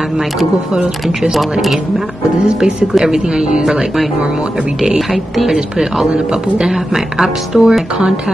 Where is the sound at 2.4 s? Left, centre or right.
Centre.